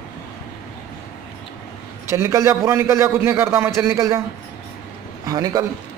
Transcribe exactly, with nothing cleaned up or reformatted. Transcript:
चल निकल जा, पूरा निकल जा, कुछ नहीं करता मैं, चल निकल जा। हाँ निकल।